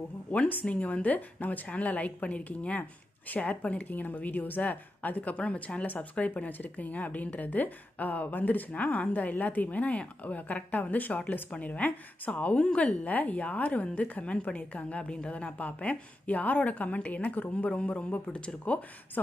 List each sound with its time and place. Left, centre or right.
0.3 s a woman's voice: left